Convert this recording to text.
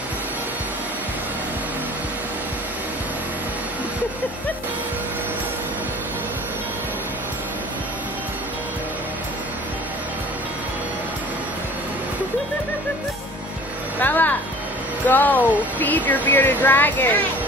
Bella, go feed your bearded dragon.